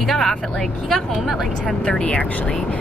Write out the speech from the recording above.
He got home at like 10:30 actually.